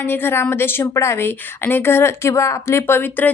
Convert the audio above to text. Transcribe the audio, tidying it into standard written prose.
आणि घरामध्ये शिंपडावे आणि घर किंवा आपली पवित्र.